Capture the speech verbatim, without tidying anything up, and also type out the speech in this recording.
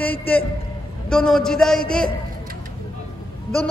いて、どの時代でどの。